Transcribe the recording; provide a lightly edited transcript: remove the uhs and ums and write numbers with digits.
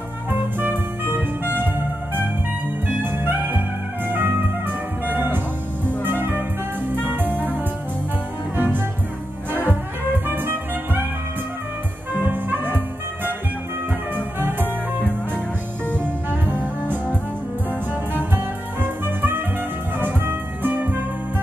(no speech)